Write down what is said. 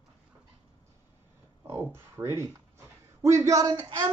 Oh, pretty. We've got an